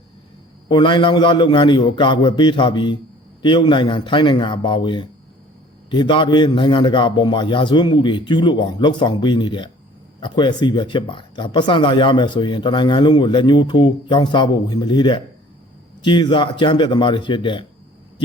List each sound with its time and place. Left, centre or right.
0.7 s speech: centre